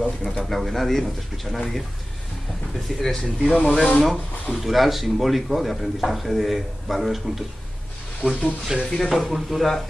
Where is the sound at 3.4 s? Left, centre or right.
Centre.